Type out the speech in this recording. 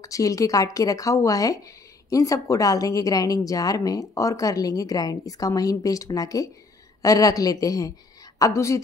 छील के काट के रखा हुआ है। इन सबको डाल देंगे ग्राइंडिंग जार में और कर लेंगे ग्राइंड। इसका महीन पेस्ट बना के रख लेते हैं। अब दूसरी